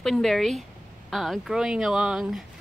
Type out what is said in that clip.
Whinberry growing along